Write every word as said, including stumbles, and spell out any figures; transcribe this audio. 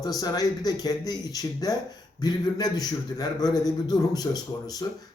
Galatasaray'ı bir de kendi içinde birbirine düşürdüler. Böyle de bir durum söz konusu.